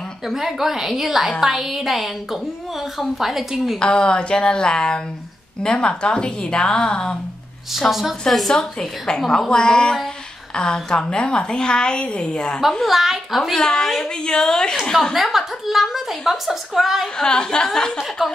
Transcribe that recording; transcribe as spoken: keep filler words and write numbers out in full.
Giọng hát có hạn với lại à. Tay đàn cũng không phải là chuyên nghiệp. Ờ, cho nên là nếu mà có cái gì đó không sơ suất sơ suất thì các bạn bỏ qua. Bỏ qua. À, còn nếu mà thấy hay thì bấm like ở phía bấm like dưới. Ở phía dưới. Còn nếu mà thích lắm thì bấm subscribe ở phía dưới. Còn.